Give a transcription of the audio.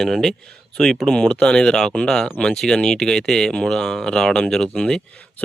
అండి. సో ఇప్పుడు ముడత అనేది రాకుండా మంచిగా నీట్గా అయితే రావడం జరుగుతుంది. సో.